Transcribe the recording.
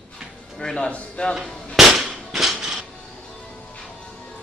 Very nice. Down.